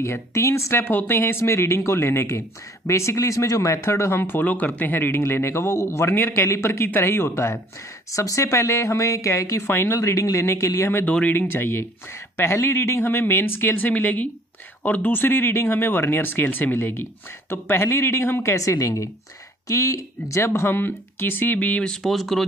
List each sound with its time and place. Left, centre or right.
0.0 s speech: left
11.1 s speech: centre